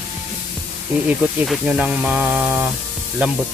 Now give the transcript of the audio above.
Iikot-ikot nyo ng malambot.